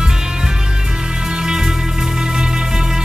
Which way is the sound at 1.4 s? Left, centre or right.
Centre.